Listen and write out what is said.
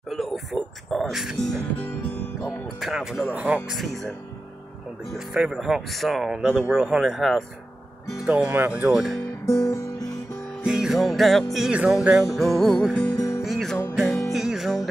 Hello, folks. RC. Almost time for another honk season. Under your favorite honk song, Another World Haunted House, Stone Mountain, Georgia. Ease on down the road. Ease on down, ease on down.